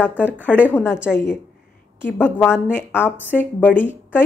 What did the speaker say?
जाकर खड़े होना चाहिए कि भगवान ने आपसे बड़ी कई।